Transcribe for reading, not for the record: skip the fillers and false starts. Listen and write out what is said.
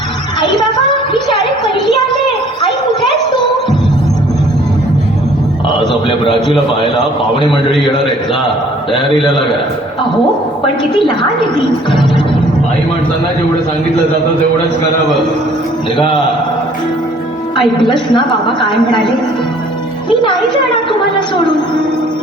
आई बाबा, मी शाळेत पहिली आले. आई, कुठे आहेस तू? आज आपल्या प्राचीला पाहायला पाहुणे मंडळी येणार आहेत. जा, तयारीला लागा. अहो, पण किती लहान आहे ती. बाई माणसांना जेवढं सांगितलं जातं तेवढंच करावं. निघा. ऐकलंस ना बाबा काय म्हणाले? मी नाही जाणार तुम्हाला सोडून.